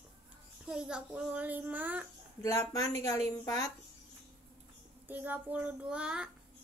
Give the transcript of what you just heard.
35. 8 dikali 4. 32.